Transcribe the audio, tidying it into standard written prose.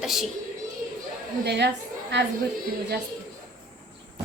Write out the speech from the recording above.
तशी. उद्या जास्त, आज भरती जास्त.